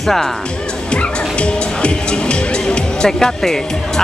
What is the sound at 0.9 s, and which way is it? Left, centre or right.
Music, left.